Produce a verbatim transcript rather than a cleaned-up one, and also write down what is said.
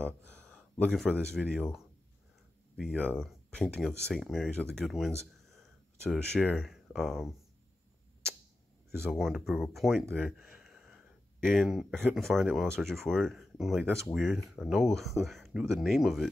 Uh, looking for this video, the uh, painting of Saint Mary's of the Good Winds, to share, um, because I wanted to prove a point there. And I couldn't find it when I was searching for it. I'm like, that's weird. I know I knew the name of it.